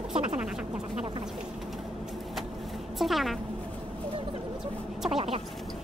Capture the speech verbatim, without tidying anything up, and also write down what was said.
先把蒜苗拿上，有小青菜就放回去。青菜要吗？秋葵有在这。